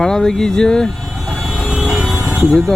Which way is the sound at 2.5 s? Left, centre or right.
Centre.